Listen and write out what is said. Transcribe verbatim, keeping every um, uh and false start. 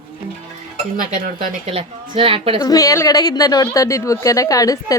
ನಿನ್ ಮಕ ನೋಡ್ತಾವನೆಕಲ್ಲ ಸರ್, ಹಾಕ್ಬೇಡ. ಮೇಲ್ಗಡೆಗಿಂದ ನೋಡ್ತಾ ನಿನ್ ಮುಖನ ಕಾಣಿಸ್ತಾ.